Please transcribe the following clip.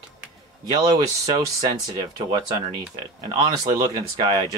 Yellow is so sensitive to what's underneath it. And honestly, looking at this guy,